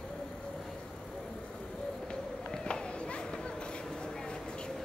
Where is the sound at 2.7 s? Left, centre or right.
Left.